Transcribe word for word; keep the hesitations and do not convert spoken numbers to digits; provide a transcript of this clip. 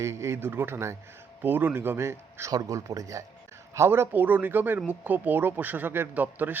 এই দুর্ঘটনায় পৌর নিগমে শোরগোল পড়ে যায়। হাওড়া পৌর নিগমের মুখ্য পৌর প্রশাসকের দপ্তরের।